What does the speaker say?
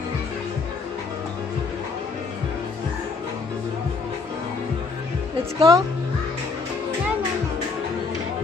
Let's go. No.